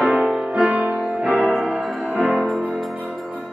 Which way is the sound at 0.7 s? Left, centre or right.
Right.